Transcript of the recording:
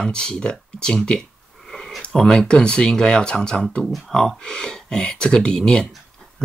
奇的经典，我们更是应该要常常读啊，这个理念。